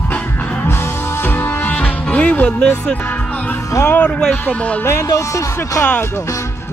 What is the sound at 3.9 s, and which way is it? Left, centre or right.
Speech, centre.